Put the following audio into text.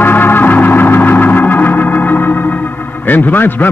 In tonight's